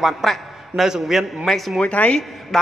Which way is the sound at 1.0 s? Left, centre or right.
Centre.